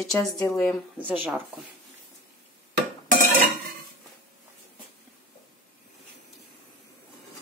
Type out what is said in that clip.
Сейчас сделаем зажарку.